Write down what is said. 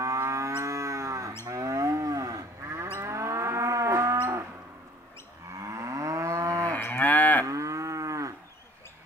(no speech)